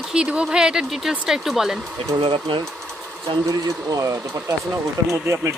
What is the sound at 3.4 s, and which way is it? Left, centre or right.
Speech, right.